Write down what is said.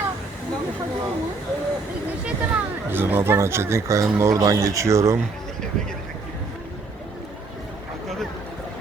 Bizim Adana Çetinkaya'nın oradan geçiyorum.